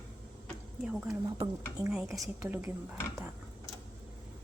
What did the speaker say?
Hindi ako gano'ng makapag-ingay kasi tulog yung bata.